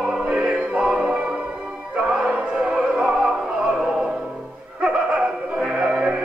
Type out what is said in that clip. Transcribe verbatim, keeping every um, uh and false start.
Me follow down to the hollow. And there.